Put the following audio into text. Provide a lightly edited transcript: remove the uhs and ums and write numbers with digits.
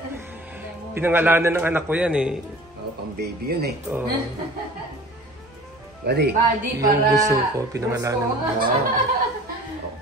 Pinangalanan ng anak ko yan eh. Oh, pang baby yun eh. Oh, Buddy. Yung Body para bunso ko, pinangalanan ng bunso ko.